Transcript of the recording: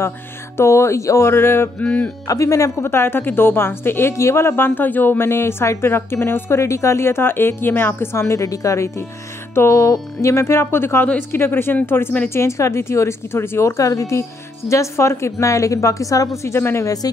तो और अभी मैंने आपको बताया था कि दो बांस थे, एक ये वाला बांध था जो मैंने साइड पे रख के मैंने उसको रेडी कर लिया था, एक ये मैं आपके सामने रेडी कर रही थी। तो ये मैं फिर आपको दिखा दूँ, इसकी डेकोरेशन थोड़ी सी मैंने चेंज कर दी थी और इसकी थोड़ी सी और कर दी थी, जस्ट फ़र्क इतना है, लेकिन बाकी सारा प्रोसीजर मैंने वैसे ही।